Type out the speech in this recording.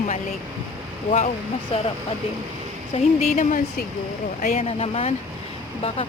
Bumalik. Wow, masarap pa din. So, hindi naman siguro. Ayan na naman. Baka.